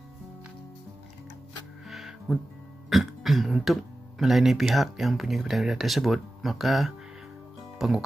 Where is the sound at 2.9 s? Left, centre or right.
Centre.